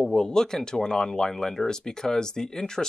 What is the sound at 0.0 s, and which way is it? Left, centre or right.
Speech, centre.